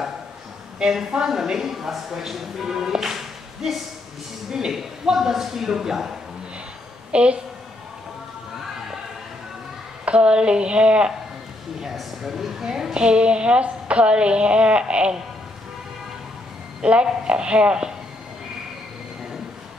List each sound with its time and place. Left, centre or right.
0.8 s speech: centre
7.1 s a woman's voice: right
10.0 s a woman's voice: right
11.8 s speech: centre
13.0 s a woman's voice: right
16.8 s a woman's voice: right